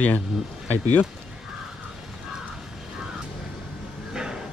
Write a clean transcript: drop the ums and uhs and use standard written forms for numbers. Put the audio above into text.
यहाँ आइपुग्यो।